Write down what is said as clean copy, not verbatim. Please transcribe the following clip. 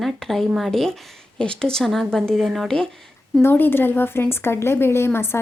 Try ಮಾಡಿ, ಎಷ್ಟು ಚೆನ್ನಾಗಿ ಬಂದಿದೆ ನೋಡಿ. ನೋಡಿದ್ರಲ್ವ ಫ್ರೆಂಡ್ಸ್, ಕಡಲೆಬೇಳೆ ಮಸಾಲೆ.